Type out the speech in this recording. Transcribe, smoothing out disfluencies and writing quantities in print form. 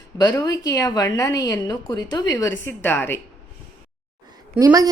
ಬರುವಿಕೆಯ ವರ್ಣನೆಯನ್ನು ಕುರಿತು ವಿವರಿಸಿದ್ದಾರೆ. ನಿಮಗೆ.